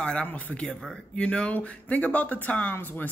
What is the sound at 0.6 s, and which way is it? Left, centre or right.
Speech, centre.